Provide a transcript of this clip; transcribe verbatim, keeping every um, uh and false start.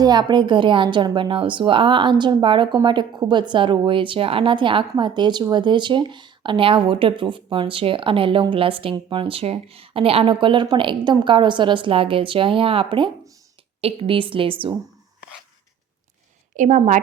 આપણે ઘરે આંજણ બનાવશું. આ આંજણ બાળકો માટે ખૂબ જ સારું હોય છે. આનાથી આંખમાં તેજ વધે છે અને આ વોટરપ્રૂફ પણ છે અને લોંગ લાસ્ટિંગ પણ છે અને આનો કલર પણ એકદમ કાળો સરસ લાગે છે. અહીંયા આપણે એક ડીશ લઈશું, એમાં.